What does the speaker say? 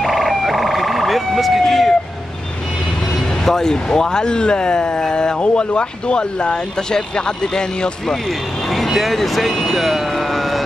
قدم كتير، بيخدم ناس كتير. طيب وهل هو لوحده ولا انت شايف في حد تاني يصلح؟ في تاني سيد.